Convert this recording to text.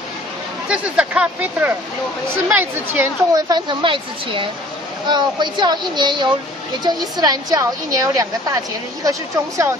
这是 Zakat Fitr，是麦子钱，中文翻成麦子钱。回教一年有，也就伊斯兰教一年有两个大节日，一个是忠孝。